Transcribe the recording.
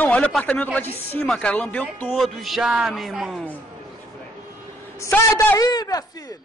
Olha o apartamento lá de cima, cara. Lambeu todo já, meu irmão. Sai daí, minha filha!